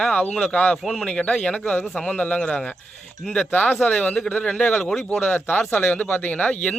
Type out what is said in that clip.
அவங்கள ஃபோன் பண்ணி கேட்டால் எனக்கும் அதுக்கும் சம்மந்தம் இல்லைங்கிறாங்க. இந்த தார் சாலை வந்து கிட்டத்தட்ட 2.25 கோடி போட தார் சாலை வந்து பார்த்தீங்கன்னா.